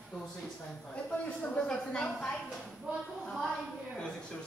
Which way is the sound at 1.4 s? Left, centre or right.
Centre.